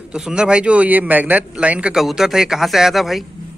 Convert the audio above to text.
तो सुंदर भाई, जो ये मैग्नेट लाइन का कबूतर था ये कहाँ से आया था भाई?